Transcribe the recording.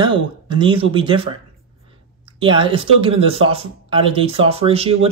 No, the knees will be different. Yeah, it's still giving the soft out-of-date soft ratio, which